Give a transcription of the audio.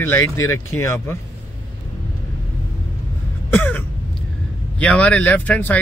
Light दे रखी है यहाँ पर। ये हमारे left hand side.